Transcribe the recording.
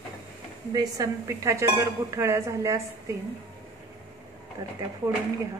बेसन पिठाच्या जर गुठळ्या झाल्या असतील तर त्या फोडून घ्या.